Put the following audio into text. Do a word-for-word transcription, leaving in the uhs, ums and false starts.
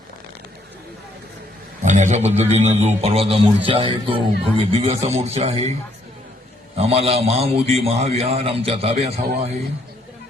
आणि अशा पद्धतीनं जो परवाचा मोर्चा आहे तो भव्य दिव्य असा मोर्चा आहे. आम्हाला महामोदी महाविहार आमच्या ताब्यात हवा आहे.